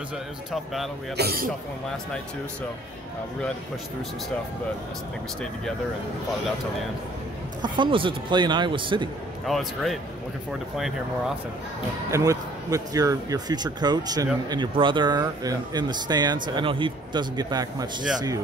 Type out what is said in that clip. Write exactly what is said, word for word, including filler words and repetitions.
It was a, it was a tough battle. We had a tough one last night too, so uh, we really had to push through some stuff, but I think we stayed together and fought it out till the end. How fun was it to play in Iowa City? Oh, it's great. Looking forward to playing here more often. And with, with your, your future coach and, Yeah. and your brother in, Yeah. in the stands, I know he doesn't get back much to Yeah. see you.